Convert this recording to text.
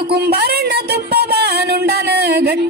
ಕುಂಬಾರಣ್ಣ ತುಪ್ಪ ಬಾನುಂಡನ ಗಟ್ಟಿ.